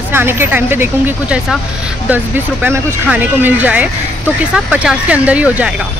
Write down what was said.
आने के टाइम पे देखूंगी कुछ ऐसा 10-20 रुपए में कुछ खाने को मिल जाए तो किसा 50 के अंदर ही हो जाएगा।